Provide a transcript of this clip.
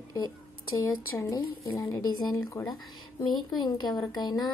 చేయొచ్చండి ఇలాంటి డిజైన్లు కూడా. మీకు ఇంకెవరికైనా.